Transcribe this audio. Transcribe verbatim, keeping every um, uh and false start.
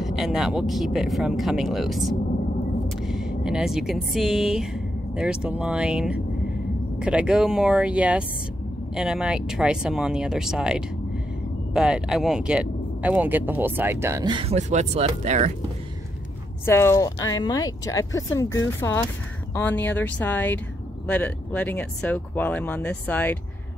and that will keep it from coming loose. And as you can see, there's the line. Could I go more? Yes. And I might try some on the other side, but I won't get I won't get the whole side done with what's left there. So I might, I put some Goof Off on the other side, let it, letting it soak while I'm on this side.